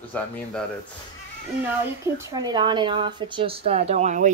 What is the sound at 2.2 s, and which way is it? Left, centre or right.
Speech, centre.